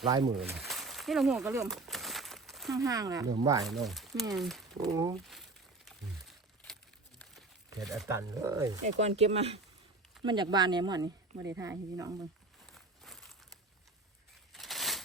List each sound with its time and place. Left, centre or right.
0.0 s a woman's voice: centre
0.3 s a sound: centre
2.7 s a woman's voice: centre
3.8 s speech: centre
4.8 s a woman's voice: centre
5.1 s crumpling: centre
7.8 s a woman's voice: centre
9.0 s a woman's voice: right
12.7 s crumpling: centre
14.5 s a sound: centre